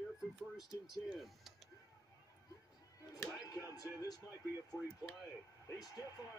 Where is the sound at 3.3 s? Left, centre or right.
Left.